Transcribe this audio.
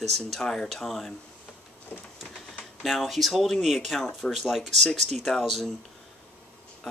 This entire time. Now, he's holding the account for like 60,000.